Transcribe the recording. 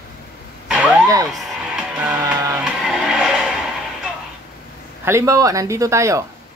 So, ayan guys. Halimbawa, nandito tayo.